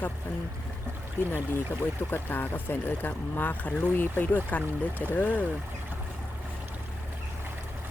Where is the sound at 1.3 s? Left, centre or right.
Left.